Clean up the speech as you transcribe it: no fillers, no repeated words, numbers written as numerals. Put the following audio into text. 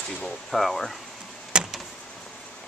Volt power.